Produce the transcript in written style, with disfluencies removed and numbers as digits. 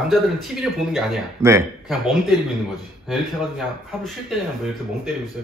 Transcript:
남자들은 TV를 보는 게 아니야. 네. 그냥 멍 때리고 있는 거지. 그냥 이렇게 해가지고 그냥 하루 쉴 때 그냥 뭐 이렇게 멍 때리고 있어요.